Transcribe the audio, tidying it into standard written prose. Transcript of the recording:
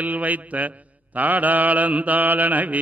வைத்த தாடாளந்தாளனவே.